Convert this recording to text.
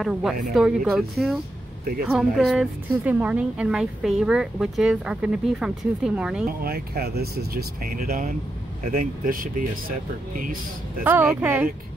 Matter what store you go to, Home Goods, Tuesday morning, and my favorite witches are going to be from Tuesday morning. I don't like how this is just painted on. I think this should be a separate piece that's magnetic.